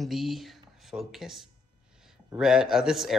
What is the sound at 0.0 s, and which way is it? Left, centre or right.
Speech, centre.